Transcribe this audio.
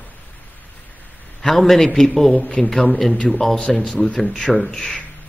How many people can come into All Saints Lutheran Church?